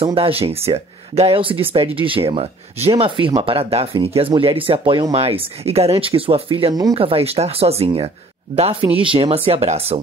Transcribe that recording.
Da agência. Gael se despede de Gema. Gema afirma para Daphne que as mulheres se apoiam mais e garante que sua filha nunca vai estar sozinha. Daphne e Gema se abraçam.